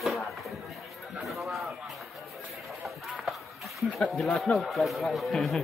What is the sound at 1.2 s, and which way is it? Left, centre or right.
Speech, centre.